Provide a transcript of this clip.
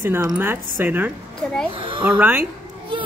In our math center. Today. All right.